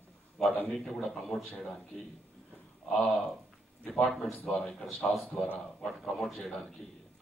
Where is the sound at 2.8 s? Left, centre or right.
Left.